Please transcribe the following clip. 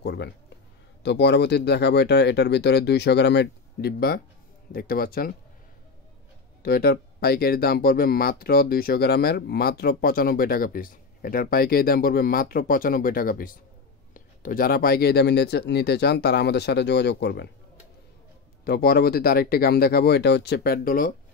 করবেন। তো পরবর্তীতে দেখাবো এটার ভিতরে 200 গ্রামের ডিব্বা দেখতে পাচ্ছেন। তো এটার পাইকারি দাম পড়বে মাত্র 200 গ্রামের মাত্র 95 টাকা পিস। এটার পাইকারি দাম পড়বে মাত্র 95 টাকা পিস। তো যারা পাইকারি দামে নিতে চান তারা আমাদের সাথে যোগাযোগ করবেন। তো পরবর্তীতে আরেকটি গাম দেখাবো, এটা হচ্ছে প্যাডডোলো।